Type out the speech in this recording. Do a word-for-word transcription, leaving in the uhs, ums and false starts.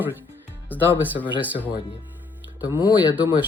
Здав би себе вже сьогодні. Тому я думаю,